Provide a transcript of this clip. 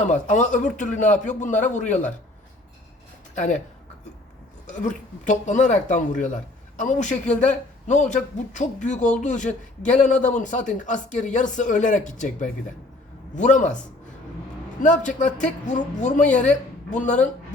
Ama öbür türlü ne yapıyor? Bunlara vuruyorlar. Yani öbür toplanaraktan vuruyorlar. Ama bu şekilde ne olacak? Bu çok büyük olduğu için gelen adamın zaten askeri yarısı ölerek gidecek belki de. Vuramaz. Ne yapacaklar? Tek vurma yeri bunların.